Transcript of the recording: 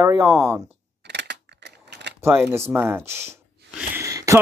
Carry on playing this match.